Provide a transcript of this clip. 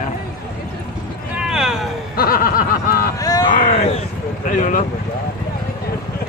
Hey, Jonas.